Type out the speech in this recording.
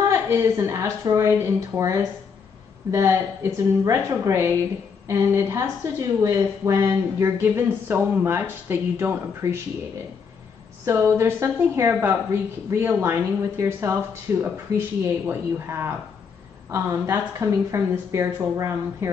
Is an asteroid in Taurus that it's in retrograde, and it has to do with when you're given so much that you don't appreciate it. So there's something here about realigning with yourself to appreciate what you have. That's coming from the spiritual realm here.